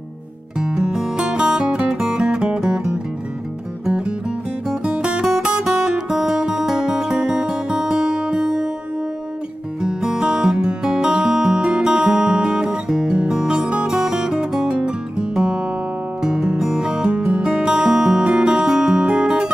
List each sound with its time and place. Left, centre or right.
0.6 s music: centre
4.9 s guitar: right
5.2 s music: centre
9.8 s music: centre